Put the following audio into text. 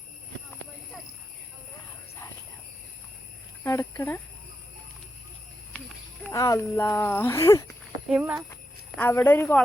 നടക്കട. അല്ലാ ഇമ്മ, അവിടെ ഒരു കുളം.